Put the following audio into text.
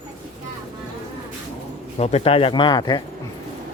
เราไปตาอยากมาแท้